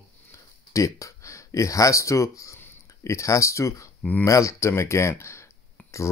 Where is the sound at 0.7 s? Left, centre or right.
Left.